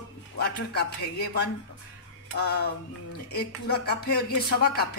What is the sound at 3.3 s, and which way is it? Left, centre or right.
Speech, left.